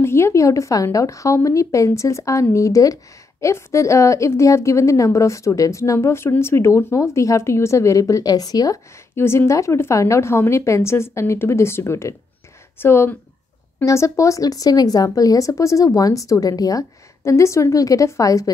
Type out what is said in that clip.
Here we have to find out how many pencils are needed if they have given the number of students. Number of students we don't know. We have to use a variable s here. Using that, we have to find out how many pencils need to be distributed. So now suppose, let's take an example here. Suppose there's a one student here, then this student will get a 5